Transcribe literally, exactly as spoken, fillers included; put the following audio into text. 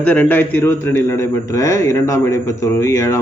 ரெண்டாயிரத்தி இருபத்தி ரெண்டில் நடைபெற்ற இரண்டாம் இடைத்தேர்தல் ஏழாம்.